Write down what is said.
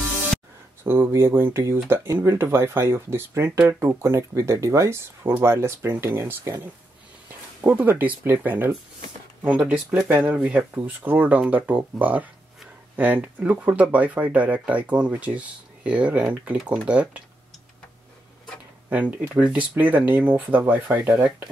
So we are going to use the inbuilt Wi-Fi of this printer to connect with the device for wireless printing and scanning. Go to the display panel. On the display panel, we have to scroll down the top bar and look for the Wi-Fi Direct icon, which is here, and click on that. And it will display the name of the Wi-Fi Direct.